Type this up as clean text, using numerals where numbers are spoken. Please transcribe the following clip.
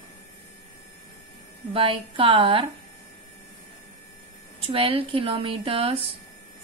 by car 12 kilometers.